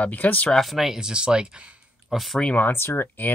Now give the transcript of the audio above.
Because Seraphinite is just like a free monster and